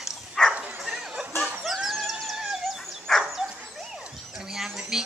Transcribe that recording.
Can we have the